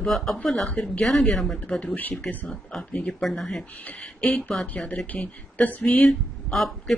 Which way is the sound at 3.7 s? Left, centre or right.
Left.